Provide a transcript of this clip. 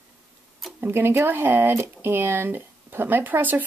I'm going to go ahead and put my presser